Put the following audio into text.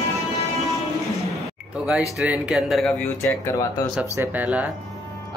तो guys train के अंदर का व्यू चेक करवाता हूँ। सबसे पहला।